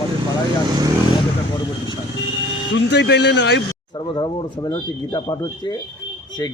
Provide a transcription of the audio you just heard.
আমাদের পাড়ায় আছে, আমাদের একটা গর্বের বিষয়। শুনতেই পেলেন আয়ুব। সর্বধর্ম সম্মেলন হচ্ছে, গীতা পাঠ হচ্ছে। সেই।